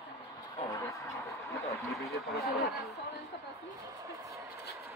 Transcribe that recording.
O, no tak, nie wyjdzie parasolem. Parasolem to.